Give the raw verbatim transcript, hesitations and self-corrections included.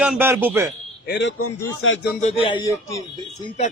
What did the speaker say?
ভাইয়ের বুপে। এরকম দুই চারজন যদি আইয়ে চিন্তা।